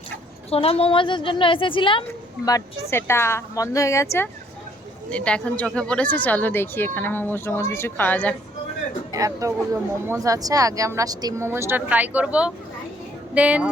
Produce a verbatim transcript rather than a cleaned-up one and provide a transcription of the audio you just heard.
সোনা মোমোজের জন্য এসেছিলাম, বাট সেটা বন্ধ হয়ে গেছে। এটা এখন চোখে পড়েছে, চলো দেখি এখানে মোমোজ টোমোজ কিছু খাওয়া যাক। এতগুলো মোমোজ আছে, আগে আমরা স্টিম মোমোজটা ট্রাই করব, দেন।